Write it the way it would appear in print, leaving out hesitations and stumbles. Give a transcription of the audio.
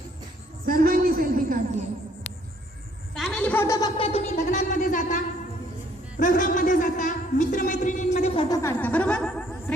सर्वांनी सेल्फी काढली आहे. फॅमिली फोटो बघता तुम्ही, लग्नांमध्ये जाता, प्रोग्राम मध्ये जाता, मित्रमैत्रिणींमध्ये फोटो काढता, बरोबर?